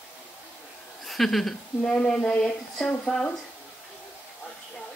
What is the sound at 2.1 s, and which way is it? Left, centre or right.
A woman's voice, centre.